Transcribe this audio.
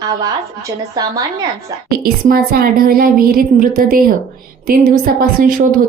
आवाज जनसामान्यांचा. इसमाचा आढळला विहिरीत मृतदेह, 3 दिवसापासून शोध होत.